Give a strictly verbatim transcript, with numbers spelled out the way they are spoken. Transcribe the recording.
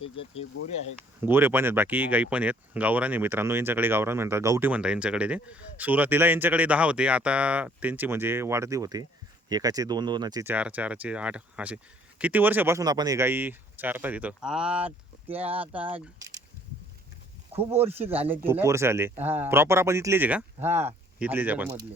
त्याच्यात हे गोरे आहेत. गोरे पण आहेत, बाकी गाई पण आहेत. गावरान आहे मित्रांनो यांच्याकडे. गावरान म्हणतात, गावठी म्हणतात यांच्याकडे ते. सुरुवातीला यांच्याकडे दहा होते, आता त्यांची म्हणजे वाढती होते. एकाचे दोन, दोनाचे चार, चारचे आठ असे. किती वर्षापासून आपण हे गाई चारतात इथं? आ ते आता खूप वर्ष झाले तिला. खूप वर्ष आले. हा. प्रॉपर आपण इथलेच आहे का? हा. इथलेच आपण. मधले.